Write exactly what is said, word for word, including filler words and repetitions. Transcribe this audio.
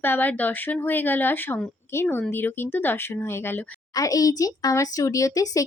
বাবার দর্শন হয়ে গেল, আর সঙ্গে নন্দীরও কিন্তু দর্শন হয়ে গেল। আর এই যে আমার স্টুডিওতে।